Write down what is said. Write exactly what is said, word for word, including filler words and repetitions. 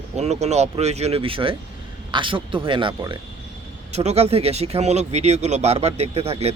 অন্য কোনো অপ্রয়োজনীয় বিষয়ে আসক্ত হয়ে না পড়ে। ছোটকাল থেকে শিক্ষামূলক ভিডিওগুলো বারবার দেখতে থাকলে।